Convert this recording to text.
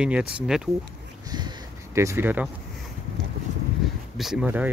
Gehen jetzt Netto. Der ist wieder da. Bist immer da.